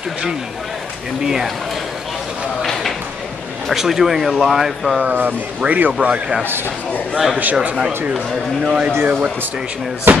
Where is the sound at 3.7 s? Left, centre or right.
Centre.